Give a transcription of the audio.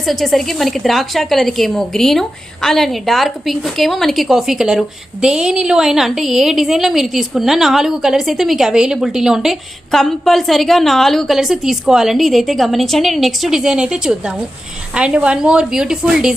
వచ్చేసరికి మనకి ద్రాక్ష కలర్కి ఏమో గ్రీను, అలానే డార్క్ పింక్కి ఏమో మనకి కాఫీ కలరు. దేనిలో అయినా, అంటే ఏ డిజైన్లో మీరు తీసుకున్నా నాలుగు కలర్స్ అయితే మీకు అవైలబిలిటీలో ఉంటాయి. కంపల్సరిగా నాలుగు కలర్స్ తీసుకోవాలండి, ఇదైతే గమనించండి. నెక్స్ట్ డిజైన్ అయితే చూద్దాము. And one more beautiful design.